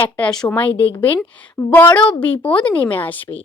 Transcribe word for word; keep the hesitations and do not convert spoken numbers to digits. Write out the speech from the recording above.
একটা সময় দেখবেন বড় বিপদ নেমে আসবে।